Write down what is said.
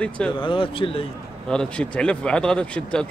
دابا عاد غتمشي للعيد، غادا تمشي تعلف، عاد غادا تمشي.